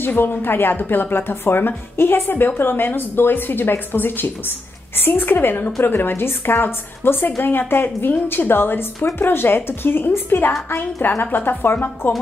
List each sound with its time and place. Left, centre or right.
0.0 s speech: left